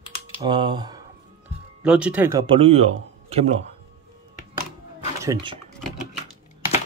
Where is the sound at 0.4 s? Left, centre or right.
Centre.